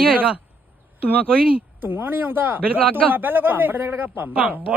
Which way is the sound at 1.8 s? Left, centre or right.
Right.